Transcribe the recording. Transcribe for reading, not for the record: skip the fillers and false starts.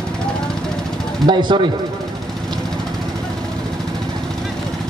Day, sorry.